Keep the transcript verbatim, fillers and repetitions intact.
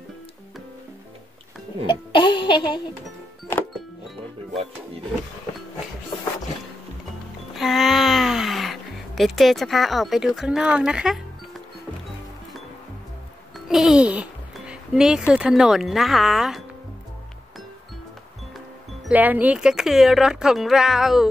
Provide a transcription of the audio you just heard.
Hmm. Let me watch eating. ค่ะ เดี๋ยวเจจะพาออกไปดูข้างนอกนะคะ นี่ นี่คือถนนนะคะ แล้วนี่ก็คือรถของเรา